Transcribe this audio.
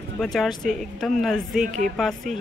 बाजार से एकदम नज़दीक है, पास ही।